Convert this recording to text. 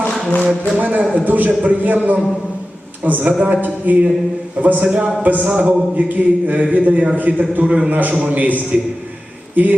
Для мене дуже приємно згадати і Василя Бесагу, який відає архітектурою в нашому місті. І